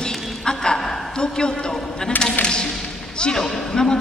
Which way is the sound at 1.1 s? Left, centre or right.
Centre.